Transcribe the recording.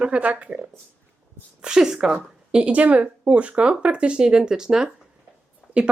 Trochę tak wszystko. I idziemy w łóżko, praktycznie identyczne. I